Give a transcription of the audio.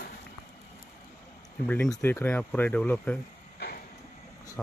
Buildings देख रहे हैं आप, पूरा डेवलप है।